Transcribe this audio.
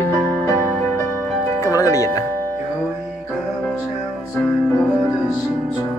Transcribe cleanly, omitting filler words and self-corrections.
干嘛那个脸呢？有一个梦想在我的心中。